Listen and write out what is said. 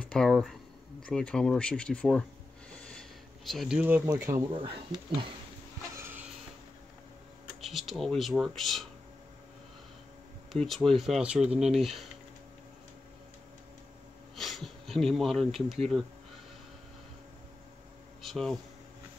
Power for the Commodore 64. So I do love my Commodore. Just always works. Boots way faster than any modern computer. So.